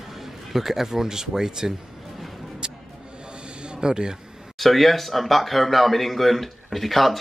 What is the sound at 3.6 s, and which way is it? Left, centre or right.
Speech, right.